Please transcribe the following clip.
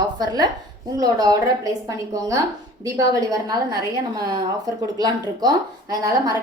ஆஃபரில் உங்களோட ஆர்டரை ப்ளேஸ் பண்ணிக்கோங்க. தீபாவளி வரனால நிறைய நம்ம ஆஃபர் கொடுக்கலான்ட்டு இருக்கோம். அதனால்.